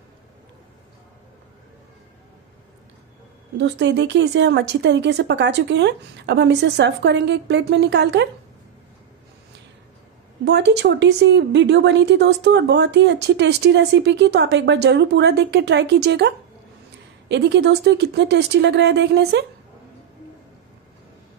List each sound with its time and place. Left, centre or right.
3.5 s speech: right
10.4 s speech: right